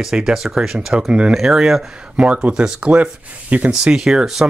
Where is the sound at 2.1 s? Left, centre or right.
Right.